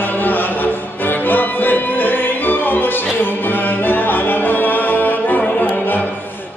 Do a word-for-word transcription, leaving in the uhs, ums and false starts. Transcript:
La la, drag la fete, eu mă știu, mă, la la la la la la la.